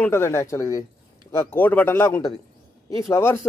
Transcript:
ఉంటుందండి. యాక్చువల్గా ఇది ఒక కోట్ బటన్ లాగా ఉంటుంది. ఈ ఫ్లవర్స్.